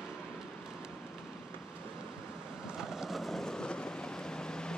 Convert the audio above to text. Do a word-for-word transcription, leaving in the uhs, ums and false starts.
(no speech)